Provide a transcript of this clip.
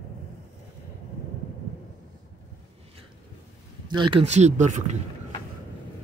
I can see it perfectly.